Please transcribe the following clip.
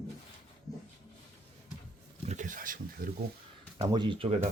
이렇게 해서 하시면 돼요. 그리고 나머지 이쪽에다가.